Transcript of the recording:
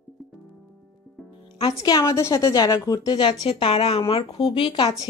আজকে আমাদের সাথে যারা ঘুরতে যাচ্ছে তারা আমার খুবই কাছে।